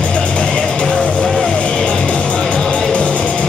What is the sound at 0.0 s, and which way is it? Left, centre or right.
Music, left.